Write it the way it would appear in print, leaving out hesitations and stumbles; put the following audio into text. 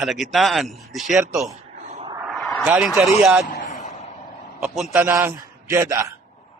Kalagitnaan, disyerto. Galing sa Riyadh, papunta ng Jeddah.